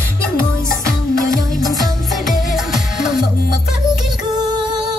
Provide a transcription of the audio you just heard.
Những ngôi sao nhỏ nhoi bừng sáng giữa đêm, mơ mộng mà vẫn kiên cường.